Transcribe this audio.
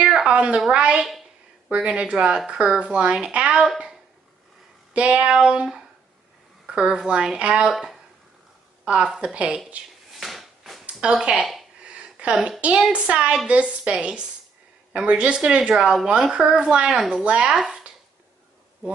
Here on the right, we're going to draw a curved line out, down, curved line out, off the page. Okay, come inside this space, and we're just going to draw one curved line on the left,